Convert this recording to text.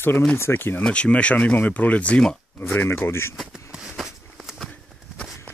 Истовремени цвеќина, значи мешано имаме пролет, зима, време годишно.